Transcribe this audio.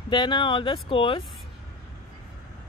Then are all the scores.